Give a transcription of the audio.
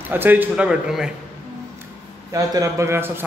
अच्छा ये छोटा बेडरूम है। यहाँ तेरा अब्बा का सब।